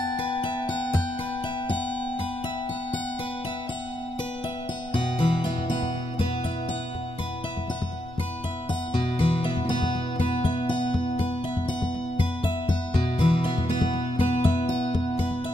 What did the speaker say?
(no speech)